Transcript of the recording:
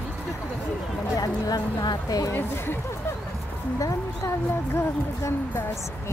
Dalian lang natin. Ang dami talaga. Ang gaganda.